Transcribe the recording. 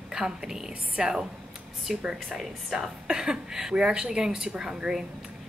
company. So super exciting stuff. We're actually getting super hungry.